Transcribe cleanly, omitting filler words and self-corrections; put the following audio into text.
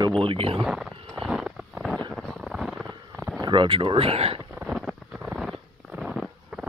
Shovel it again. Garage doors.